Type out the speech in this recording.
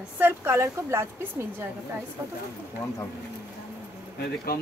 Self colour को blouse piece मिल जाएगा। Price কত? 1000।